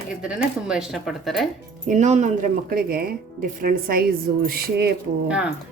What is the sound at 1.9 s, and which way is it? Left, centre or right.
Speech, right.